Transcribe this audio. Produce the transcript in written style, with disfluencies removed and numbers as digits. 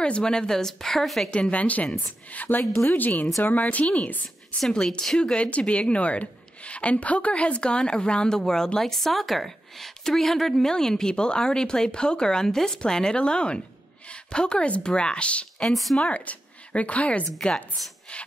Is one of those perfect inventions, like blue jeans or martinis, simply too good to be ignored. And poker has gone around the world like soccer. 300 million people already play poker on this planet alone. Poker is brash and smart, requires guts.